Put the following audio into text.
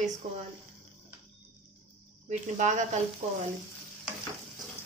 వేసుకోవాలి. వీటిని బాగా కలుపుకోవాలి.